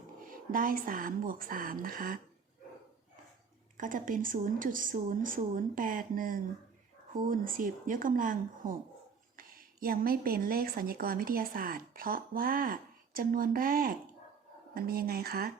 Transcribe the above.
ได้ 3 บวก 3 นะคะ ก็จะเป็น 0.0081 คูณ 10 ยกกำลัง 6 ยังไม่เป็นเลขสัญกรณ์วิทยาศาสตร์ เพราะว่าจำนวนแรกมันเป็นยังไงคะ?